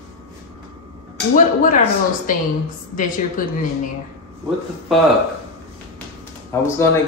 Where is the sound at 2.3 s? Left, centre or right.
Left.